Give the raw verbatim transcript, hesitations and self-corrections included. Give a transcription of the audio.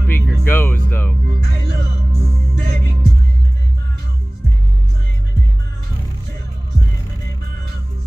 Speaker goes though.